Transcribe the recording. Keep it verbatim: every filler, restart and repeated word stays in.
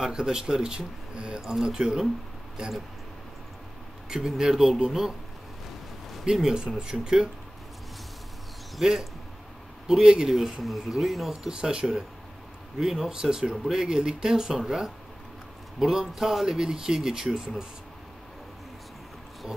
Arkadaşlar için e, anlatıyorum. Yani kübün nerede olduğunu bilmiyorsunuz çünkü. Ve buraya geliyorsunuz. Ruin of the Sacheron. Ruin of Sacheron. Buraya geldikten sonra buradan ta level ikiye geçiyorsunuz.